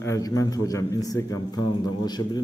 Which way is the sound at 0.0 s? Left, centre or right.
Centre.